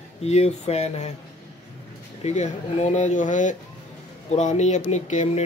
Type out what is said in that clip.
ये फ़ैन है, ठीक है। उन्होंने जो है पुरानी अपनी कैबिनेट।